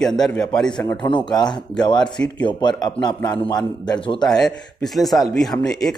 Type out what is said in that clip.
के अंदर व्यापारी संगठनों का ग्वार सीड के ऊपर अपना अपना अनुमान दर्ज होता है। पिछले साल भी हमने एक